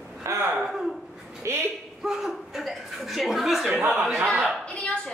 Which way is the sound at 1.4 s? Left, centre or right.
Right.